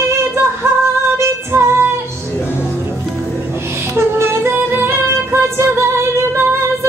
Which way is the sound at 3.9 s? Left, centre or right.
Right.